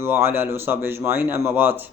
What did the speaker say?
Ve ala alihi ve sahbihi ecmaîn. Emma ba'd.